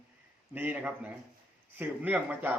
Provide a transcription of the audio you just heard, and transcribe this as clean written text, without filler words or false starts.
นี้นะครับนะ สืบเนื่องมาจาก